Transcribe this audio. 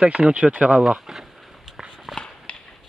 Sinon tu vas te faire avoir.